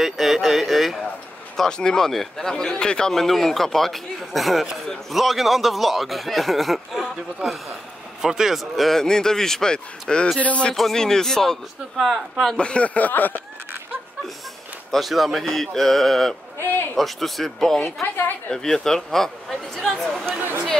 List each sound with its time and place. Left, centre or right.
0.0 s speech: centre
1.6 s a man's voice: centre
8.2 s speech: centre
8.8 s a man's voice: centre
10.8 s a man's voice: centre
12.5 s speech: left
14.9 s a man's voice: centre